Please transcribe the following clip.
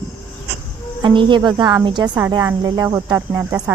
आणि हे बघा, आम्ही ज्या साड्या आणलेल्या होतात ना, त्या.